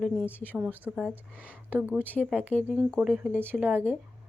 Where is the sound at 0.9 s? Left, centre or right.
Centre.